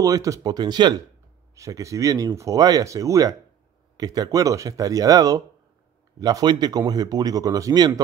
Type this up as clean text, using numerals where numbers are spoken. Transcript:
Todo esto es potencial, ya que si bien Infobae asegura que este acuerdo ya estaría dado, la fuente, como es de público conocimiento,